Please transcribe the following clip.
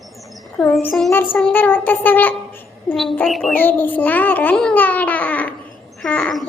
खूप सुंदर सुंदर होतं सगळं. नंतर पुढे दिसला रणगाडा. हा.